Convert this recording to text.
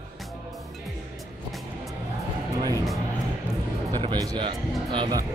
No niin. Terveisiä täältä.